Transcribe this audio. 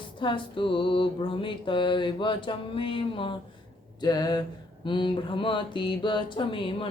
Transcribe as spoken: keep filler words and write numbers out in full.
স্থাস্তু ভ্রমিতৈব চ মে ভ্রমতীব চ মে।